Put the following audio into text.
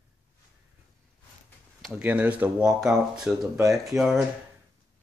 Again, there's the walkout to the backyard.